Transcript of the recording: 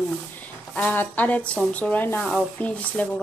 I had added some, so right now I'll finish this leftover.